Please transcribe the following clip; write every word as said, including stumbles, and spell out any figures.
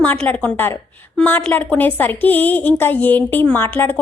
మాట్లాడుకుంటారు. మాట్లాడుకునేసరికి ఇంకా ఏంటి మాట్లాడుకు.